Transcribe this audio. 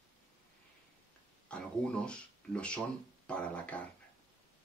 Algunos lo son para la carne.